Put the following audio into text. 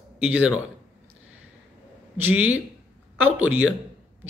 E 19. De autoria